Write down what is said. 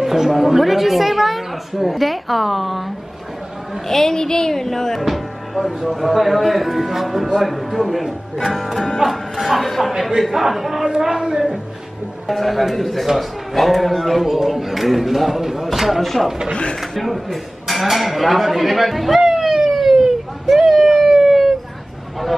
What did you say, Ryan? Day? Aw. And you didn't even know that.